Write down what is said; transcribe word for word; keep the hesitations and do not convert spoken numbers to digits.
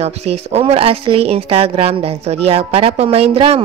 Sinopsis, umur asli, Instagram, dan zodiak para pemain drama.